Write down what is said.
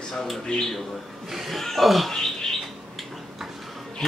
He's having a baby over. Oh.